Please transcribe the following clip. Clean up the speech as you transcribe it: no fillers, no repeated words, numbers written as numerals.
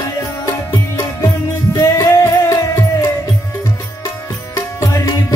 दया की लगन से।